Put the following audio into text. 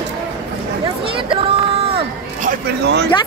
Ya siéntelo. Ay, perdón. Ya.